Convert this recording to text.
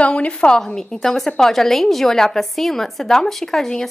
Tão uniforme. Então você pode, além de olhar pra cima, você dá uma esticadinha.